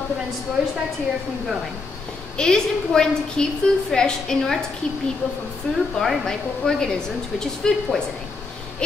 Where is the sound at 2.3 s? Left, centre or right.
Centre.